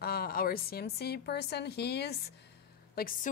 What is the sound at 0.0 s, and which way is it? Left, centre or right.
A woman's voice, left.